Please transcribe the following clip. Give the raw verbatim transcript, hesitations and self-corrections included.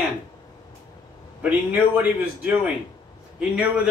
But he knew what he was doing. He knew.